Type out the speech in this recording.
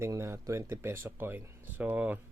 Na 20 peso coin. So,